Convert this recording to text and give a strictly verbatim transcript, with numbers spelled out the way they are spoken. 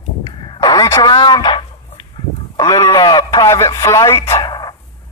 A reach around, a little uh, private flight.